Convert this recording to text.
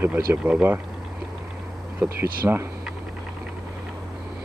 Chyba dziobowa, kotwiczna.